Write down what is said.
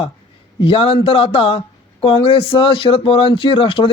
यानंतर आता काँग्रेससह शरद पवारांची राष्ट्रवादी.